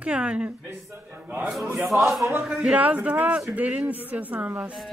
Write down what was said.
Yani. Sağa sola kayıyor. Biraz daha derin istiyorsan bas.